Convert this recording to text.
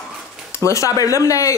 With strawberry lemonade.